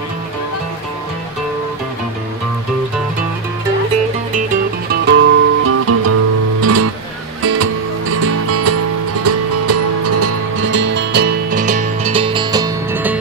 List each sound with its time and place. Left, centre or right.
3.9 s music: right